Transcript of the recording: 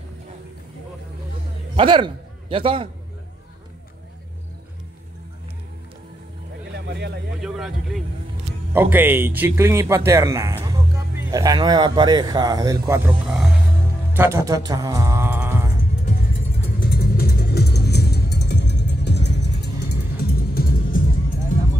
Paterna, ya está. Ok, Chiclín y Paterna, la nueva pareja del 4K. Ta, ta, ta, ta.